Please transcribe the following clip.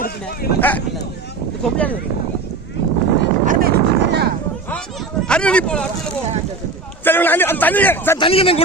அருண், சரி, அந்த தண்ணி.